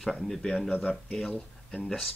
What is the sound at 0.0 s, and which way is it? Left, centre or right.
Speech, centre.